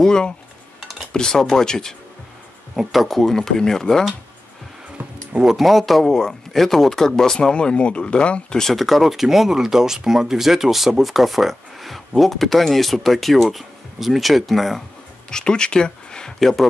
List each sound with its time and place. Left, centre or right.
0.0 s speech: centre
2.7 s speech: centre
5.4 s speech: centre
7.5 s speech: left; by 14.8 s centre
15.2 s speech: centre
16.3 s speech: centre